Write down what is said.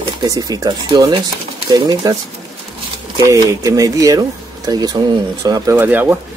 Especificaciones técnicas que me dieron, que son a prueba de agua.